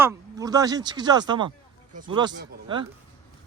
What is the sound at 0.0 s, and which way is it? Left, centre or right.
Speech, centre.